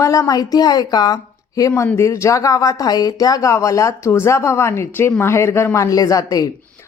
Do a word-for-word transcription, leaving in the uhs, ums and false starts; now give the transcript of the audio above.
तुम्हाला माहिती आहे का, हे मंदिर ज्या गावात आहे त्या गावाला तुळजाभवानीचे माहेरघर मानले जाते.